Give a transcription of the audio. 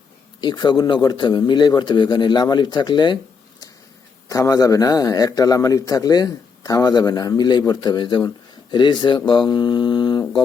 ইকফা গুণ করতে হবে, মিলাই পড়তে হবে। এখানে লাম আলিফ থাকলে থামা যাবে না, একটা লাম আলিফ থাকলে থামা যাবে না, মিলাই পড়তে হবে। যেমন রিজকং।